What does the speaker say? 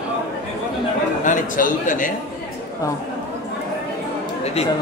నేను చదువుతానే. రెడీ.